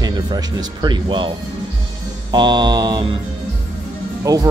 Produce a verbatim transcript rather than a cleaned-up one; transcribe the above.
Their freshness pretty well. Um, overall.